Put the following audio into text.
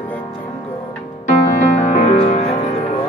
Let them go. Heavy the